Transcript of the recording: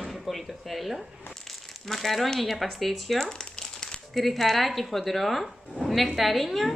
Πιο πολύ το θέλω. Μακαρόνια για παστίτσιο, κριθαράκι χοντρό, νεκταρίνια.